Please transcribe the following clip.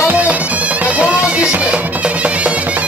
Kako nosiš me?